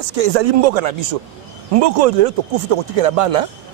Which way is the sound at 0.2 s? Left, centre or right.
Right.